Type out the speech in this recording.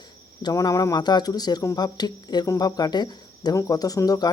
যেমন আমরা মাথা আঁচুড়ি সেরকম ভাব, ঠিক এরকম ভাব কাটে। দেখুন কত সুন্দর।